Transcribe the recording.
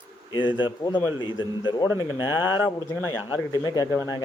இதை பூந்தமல்லி இந்த ரோடை நீங்கள் நேராக பிடிச்சிங்கன்னா யாருக்கிட்டையுமே கேட்க வேணாங்க.